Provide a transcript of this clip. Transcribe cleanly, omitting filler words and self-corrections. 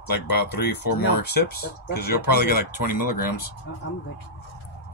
Like about 3, 4 more sips? Because you'll probably get like 20 milligrams. I'm good.